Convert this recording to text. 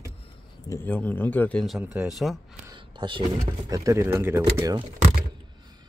연결된 상태에서 다시 배터리를 연결해 볼게요.